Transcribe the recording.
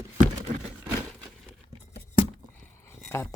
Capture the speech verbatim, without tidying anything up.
Got